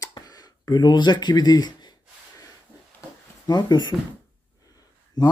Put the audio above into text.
Böyle olacak gibi değil. Ne yapıyorsun? Ne